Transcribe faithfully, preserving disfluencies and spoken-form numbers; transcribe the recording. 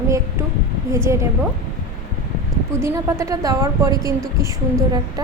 আমি একটু ভেজে নেব। পুদিনা পাতাটা দেওয়ার পরে কিন্তু কি সুন্দর একটা।